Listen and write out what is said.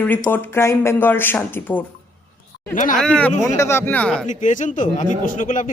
Report, crime Bengal, Shantipur. না না, আপনি বলুন। ফোনটা তো আপনার। আপনি পেয়েছেন তো, আমি প্রশ্ন করলে আপনি।